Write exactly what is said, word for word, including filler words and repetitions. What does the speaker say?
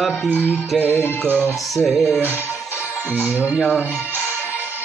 Capitaine corsaire, il revient.